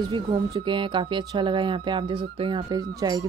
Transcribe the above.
भी घूम चुके हैं, काफ़ी अच्छा लगा यहाँ पे। आप देख सकते हो यहाँ पे चाय की।